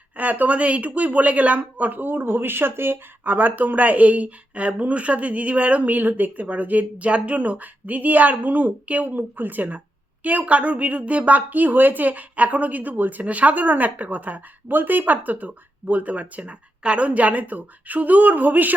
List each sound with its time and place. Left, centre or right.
0.2 s speech: right
1.9 s speech: right
3.2 s a woman's voice: right